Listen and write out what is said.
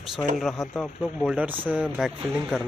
Soil रहा तो आप लोग बोल्डर्स बैकफिलिंग करना।